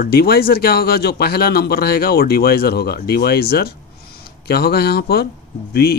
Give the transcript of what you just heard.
Divisor क्या होगा, जो पहला नंबर रहेगा वो डिवाइजर होगा। डिवाइजर क्या होगा यहाँ पर, b।